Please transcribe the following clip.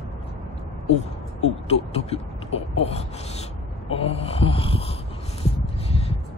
Oh, oh,